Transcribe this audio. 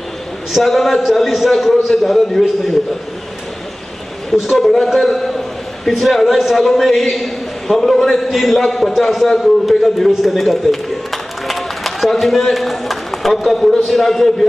सालाना 40,000 करोड़ से ज्यादा निवेश नहीं होता था, उसको बढ़ाकर पिछले 2.5 सालों में ही हम लोगों ने 3,50,000 करोड़ रुपए का निवेश करने का तय किया। साथ ही में आपका पड़ोसी राज्य।